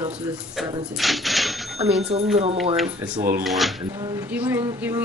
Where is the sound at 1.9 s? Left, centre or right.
Right.